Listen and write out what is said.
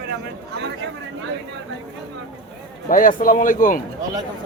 ভাই আসসালামু আলাইকুম।